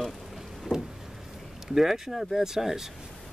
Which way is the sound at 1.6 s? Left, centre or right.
Centre.